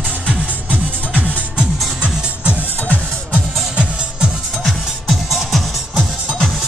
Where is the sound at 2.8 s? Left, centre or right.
Left.